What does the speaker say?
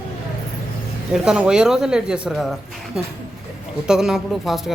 ఎక్కడికన్నా పోయే రోజే లేట్ చేస్తారు కదరా, ఉత్తకున్నప్పుడు ఫాస్ట్గా.